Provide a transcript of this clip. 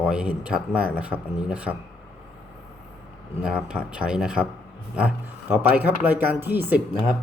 อยเห็นชัดมากนะครับ อันนี้นะครับ พระใช้นะครับนะต่อไปครับรายการที่ 10นะครับ